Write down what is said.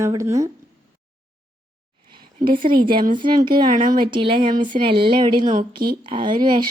അവിടുന്ന്. എന്റെ ശ്രീജ മിസ്സിനെ എനിക്ക് കാണാൻ പറ്റിയില്ല. ഞാൻ മിസ്സിനെ എല്ലാം എവിടെയും നോക്കി. ആ ഒരു.